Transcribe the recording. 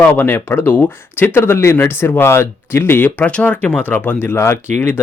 ಸಂಭಾವನೆ ಪಡೆದು ಚಿತ್ರದಲ್ಲಿ ನಟಿಸಿರುವ ಗಿಲ್ಲಿ ಪ್ರಚಾರಕ್ಕೆ ಮಾತ್ರ ಬಂದಿಲ್ಲ. ಕೇಳಿದ.